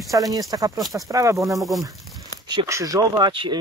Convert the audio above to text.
Wcale nie jest taka prosta sprawa, bo one mogą się krzyżować.